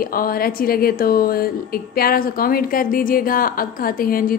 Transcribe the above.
और अच्छी लगे तो एक प्यारा सा कमेंट कर दीजिएगा। अब खाते हैं जी।